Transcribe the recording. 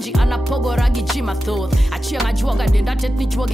Anapogora gi ji mathoth. Achieng' ajuoga denda tetni juogi.